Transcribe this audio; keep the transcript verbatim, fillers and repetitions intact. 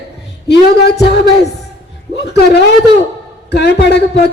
Hugo చావెస్ ఒక్కరోజు కనపడకపోతే.